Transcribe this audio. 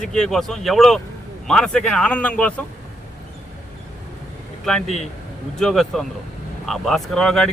రాజకీయ కోసం, ఎవడో మానసిక ఆనందం కోసం ఇట్లాంటి ఉద్యోగస్తులు అందరూ. ఆ భాస్కర్రావు గారికి.